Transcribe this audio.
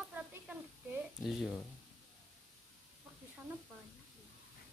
Berarti ikan gede. Iya. Di sana banyak.